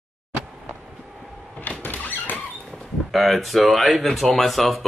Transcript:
Alright, so I even told myself